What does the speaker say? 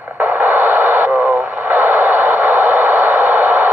Oh.